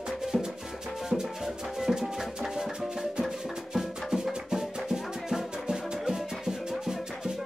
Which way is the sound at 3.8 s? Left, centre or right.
Centre.